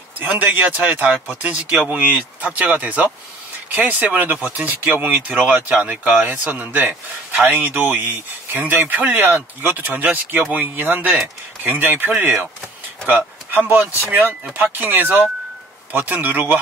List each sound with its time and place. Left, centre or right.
0.2 s speech: right
13.5 s speech: right